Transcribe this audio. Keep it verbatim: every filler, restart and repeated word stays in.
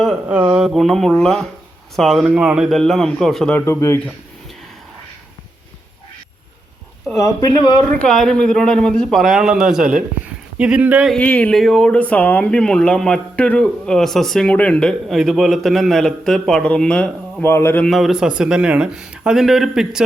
ആ, ഗുണമുള്ള സാധനങ്ങളാണ്. ഇതെല്ലാം നമുക്ക് ഔഷധമായിട്ട് ഉപയോഗിക്കാം. ആ, പിന്നെ വേറൊരു കാര്യം ഇതിനോടനുബന്ധിച്ച് പറയാനുള്ളതെന്താ വെച്ചാൽ, ഇതിൻ്റെ ഈ ഇലയോട് സാമ്യമുള്ള മറ്റൊരു ആ, സസ്യം കൂടെ ഉണ്ട്. ഇതുപോലെ തന്നെ നിലത്ത് പടർന്ന് വളരുന്ന ഒരു സസ്യം തന്നെയാണ്. അതിൻ്റെ ഒരു പിക്ചർ.